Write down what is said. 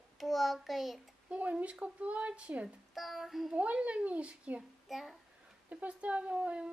Плакает. Ой, Мишка плачет. Да. Больно Мишке? Да. Ты поставила ему.